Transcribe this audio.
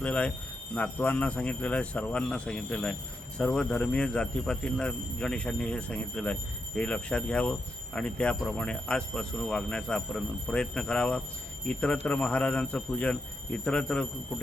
आहे, नातवांना सांगितलेलं आहे, सर्वांना सांगितलेलं आहे, सर्व धर्मीय जातीपातींना गणेशांनी हे सांगितलेलं आहे. हे लक्षात घ्यावं आणि त्याप्रमाणे आजपासून वागण्याचा आपण प्रयत्न करावा. इतरत्र महाराजांचं पूजन इतरत्र कुठे.